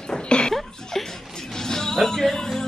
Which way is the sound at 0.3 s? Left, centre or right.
Left.